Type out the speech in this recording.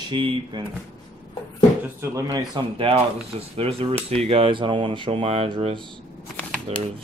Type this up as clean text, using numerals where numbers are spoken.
Cheap, and just to eliminate some doubt, it's just, there's the receipt, guys. I don't want to show my address. There's.